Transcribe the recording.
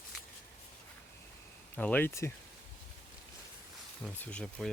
Алейці. Ось вже.